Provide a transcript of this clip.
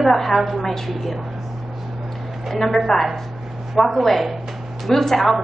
About how he might treat you. And number 5, walk away. Move to Albuquerque.